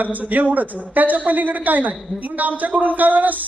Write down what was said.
एवढंच, त्याच्या पलीकडे काय नाही. मग आमच्याकडून काय वेळेस.